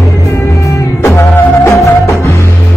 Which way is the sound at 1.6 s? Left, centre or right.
Left.